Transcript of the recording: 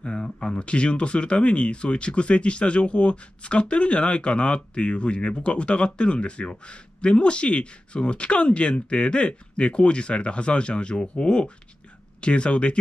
基準とするために、そういう蓄積した情報を使ってるんじゃないかなっていうふうにね、僕は疑ってるんですよ。で、もし、その期間限定で公示された破産者の情報を検索でき